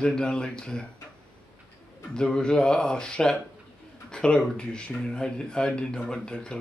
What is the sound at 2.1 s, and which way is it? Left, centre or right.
Speech, centre.